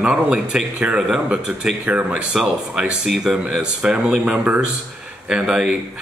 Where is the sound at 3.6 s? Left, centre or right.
Centre.